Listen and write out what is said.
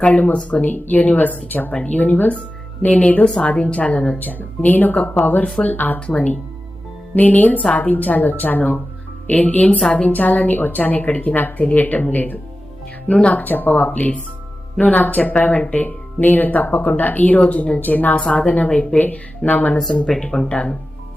కళ్ళు మూసుకొని యూనివర్స్కి చెప్పండి, యూనివర్స్, నేనేదో సాధించాలని వచ్చాను, నేను ఒక పవర్ఫుల్ ఆత్మని, నేనేం సాధించాలొచ్చానో, ఏం సాధించాలని వచ్చాను ఇక్కడికి నాకు తెలియటం లేదు, నువ్వు నాకు చెప్పవా ప్లీజ్? నువ్వు నాకు చెప్పావంటే నేను తప్పకుండా ఈ రోజు నుంచి నా సాధన వైపే నా మనసును పెట్టుకుంటాను.